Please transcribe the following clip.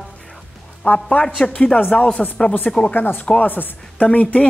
A parte aqui das alças para você colocar nas costas também tem.